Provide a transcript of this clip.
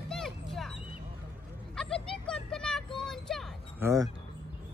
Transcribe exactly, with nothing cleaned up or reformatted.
Hä?